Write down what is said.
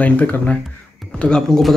Line पे करना है। तक आप लोगों को पता।